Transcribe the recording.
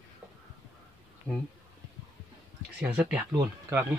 Ừ. Xe rất đẹp luôn các bác nhé.